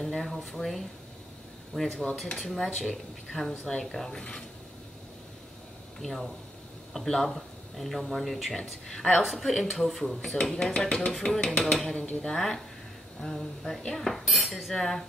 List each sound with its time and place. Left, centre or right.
0.1 s speech: centre
5.9 s speech: centre
9.2 s speech: centre
10.3 s speech: centre